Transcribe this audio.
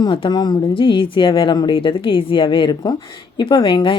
மொத்தமாக முடிஞ்சு ஈஸியாக வேலை முடிகிறதுக்கு ஈஸியாகவே இருக்கும். இப்போ வெங்காயம்.